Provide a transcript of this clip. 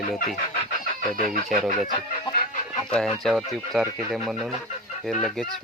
होती त्या देवीच्या रोगाची. आता ह्यांच्यावरती उपचार केले म्हणून हे लगेच.